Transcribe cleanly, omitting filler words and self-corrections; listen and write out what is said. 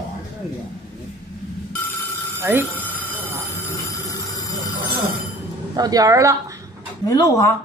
哎，到点儿了，没漏哈。